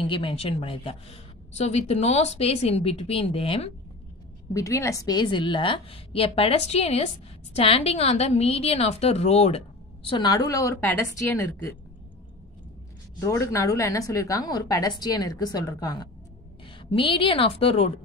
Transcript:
இங்கே மென்ஷன் பண்ணியிருக்கேன். So with no space in between them, பிட்வீனில் space இல்லை. A pedestrian is standing on the median of the road. So நடுவில் ஒரு pedestrian இருக்குது. ரோடுக்கு நடுவில் என்ன சொல்லியிருக்காங்க? ஒரு பெடஸ்ட்ரியன் இருக்குது சொல்லியிருக்காங்க. Median of the road.